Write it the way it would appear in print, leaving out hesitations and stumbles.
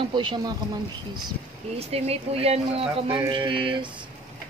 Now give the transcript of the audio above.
Po siya mga kamamshis. I-estimate po yan mga kamamshis.